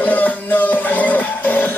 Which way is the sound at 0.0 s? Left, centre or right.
Left.